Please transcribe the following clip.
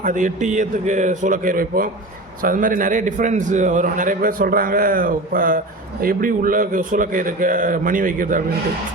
அது 8 ஈயத்துக்கு சூளக்கயிறு வைப்போம். ஸோ அது மாதிரி நிறைய டிஃப்ரென்ஸ் வரும். நிறைய பேர் சொல்கிறாங்க இப்போ எப்படி உள்ள சூளக்கயிறுக்கு மணி வைக்கிறது அப்படின்ட்டு.